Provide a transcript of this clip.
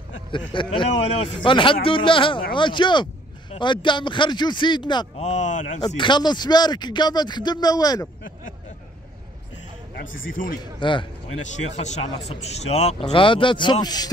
لا لا. الحمد لله. شوف الدعم خرجوا سيدنا. نعم سيدي. تخلص بارك كاع ما تخدم ما والو. نعم سي زيتوني. بغينا الشيخ ان شاء الله تصب الشتاء. غادا تصب الشتاء.